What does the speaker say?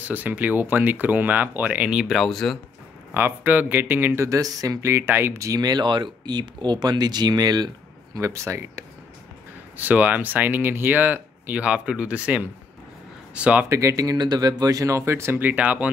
So simply open the Chrome app or any browser. After getting into this, simply type Gmail or open the Gmail website. So I'm signing in here. You have to do the same. So after getting into the web version of it, simply tap on